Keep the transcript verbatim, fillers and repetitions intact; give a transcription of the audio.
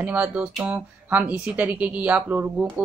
धन्यवाद दोस्तों। हम इसी तरीके की आप लोगों को।